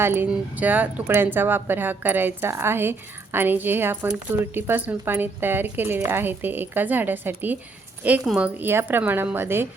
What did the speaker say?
सालींच्या तुकड्यांचा वापर हा करायचा आहे. आणि जे आपण तुरटीपासून पाणी तयार केलेले आहे ते एका झाडासाठी एक मग या प्रमाणामध्ये.